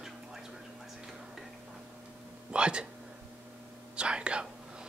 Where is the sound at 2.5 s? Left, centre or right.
Centre.